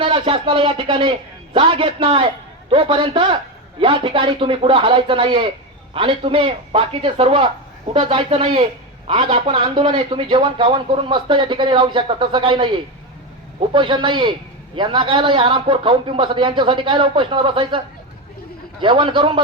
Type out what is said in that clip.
शासनाला या ठिकाणी जाग येत नाही तोपर्यंत या ठिकाणी तुम्ही कुठं हलायचं नाहीये आणि तुम्ही बाकीचे सर्व कुठं जायचं नाहीये. आज आपण आंदोलन आहे, तुम्ही जेवण खावण करून मस्त या ठिकाणी राहू शकता, तसं काही नाहीये, उपोषण नाहीये. यांना काय आरामखोर खाऊन पिऊन बसत, यांच्यासाठी काय उपोषणाला बसायचं? जेवण करून.